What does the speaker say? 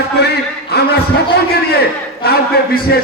করি আমরা সকলকে নিয়ে কাউকে বিশেষ।